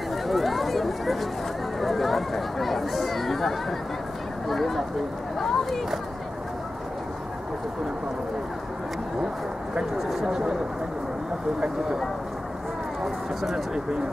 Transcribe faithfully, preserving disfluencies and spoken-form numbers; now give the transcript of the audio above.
赶紧，这现在赶紧，赶紧走，就站在这里可以。